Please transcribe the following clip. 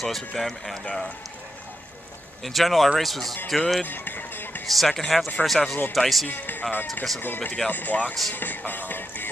Close with them, and in general, our race was good. Second half, the first half was a little dicey. Took us a little bit to get out the blocks.